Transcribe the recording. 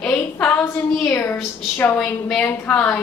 8,000 years showing mankind.